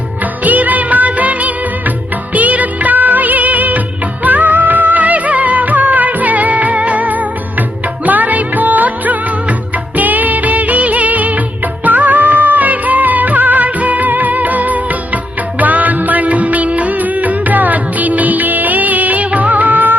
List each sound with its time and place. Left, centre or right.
0.4 s music of bollywood: right
8.0 s music: right
10.0 s music of bollywood: right
15.6 s music: right